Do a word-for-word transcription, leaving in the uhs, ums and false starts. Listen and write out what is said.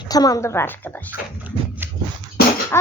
Tamamdır arkadaşlar.